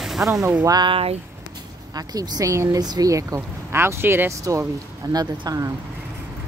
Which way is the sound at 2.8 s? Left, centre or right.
Right.